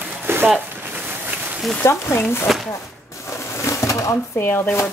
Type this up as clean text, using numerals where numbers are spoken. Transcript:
But these dumplings were on sale. They were